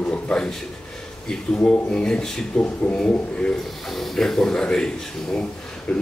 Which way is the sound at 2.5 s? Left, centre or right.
Left.